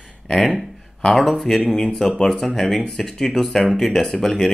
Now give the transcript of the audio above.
And hard of hearing means a person having 60 to 70 decibel hearing.